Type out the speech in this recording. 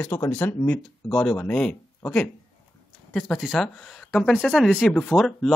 यस्तो condition meet गर्यो भने। ओके, त्यसपछि छ compensation received for.